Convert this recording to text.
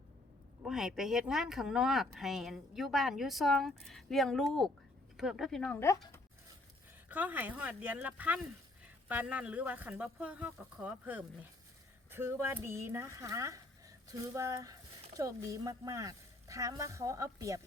บ่ให้ไปเฮ็ดงานข้างนอก ให้อยู่บ้านอยู่ซองเลี้ยงลูก เพิ่มเด้อพี่น้องเด้อ เขาให้ฮอดเดือนละพันปานนั้นหรือว่าคันบ่พอเฮาก็ขอเพิ่มนี่ ถือว่าดีนะคะ ถือว่าโชคดีมากๆ ถามว่าเขาเอาเปรียบ